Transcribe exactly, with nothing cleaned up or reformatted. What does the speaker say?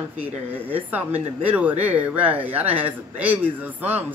Feeder. It's something in the middle of there, right? Y'all done had some babies or something.